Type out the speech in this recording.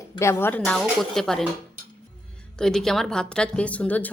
ব্যবহার নাও করতে পারেন। তো এদিকে আমার ভাতটা বেশ সুন্দর।